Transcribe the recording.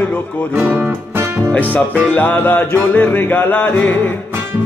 Coro. A esa pelada yo le regalaré.